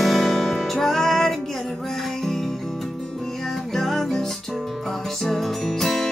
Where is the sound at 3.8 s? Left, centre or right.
Centre.